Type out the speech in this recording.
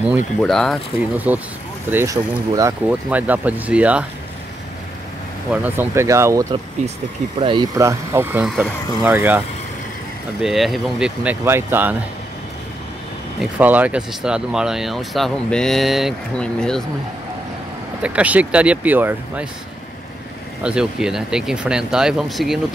Muito buraco, e nos outros trechos alguns buracos, outros, mas dá para desviar. Agora nós vamos pegar outra pista aqui para ir para Alcântara. Vamos largar a BR e vamos ver como é que vai estar, né? Tem que falar que essa estrada do Maranhão estavam bem ruim mesmo. Até que achei que estaria pior, mas fazer o que, né? Tem que enfrentar e vamos seguindo.